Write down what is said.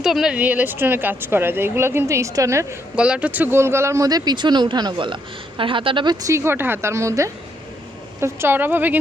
তো আপনার রিয়েল স্টোনে কাজ করা যায়। এগুলো কিন্তু স্টোনের। গলাটা হচ্ছে গোল গলার মধ্যে, পিছনে উঠানো গলা, আর হাতাটা হবে থ্রি কোয়ার্টার হাতার মধ্যে। তো চওড়াভাবে।